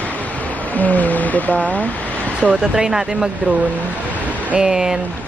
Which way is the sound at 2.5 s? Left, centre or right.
Centre.